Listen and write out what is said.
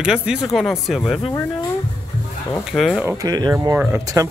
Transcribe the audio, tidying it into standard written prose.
I guess these are going on sale everywhere now. Okay, okay. Airmore, a 10.